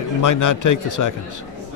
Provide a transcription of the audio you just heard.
Might not take the seconds.